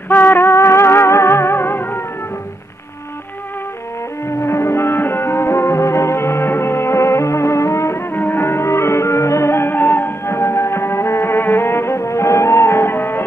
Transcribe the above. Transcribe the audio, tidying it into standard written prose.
Χαρά.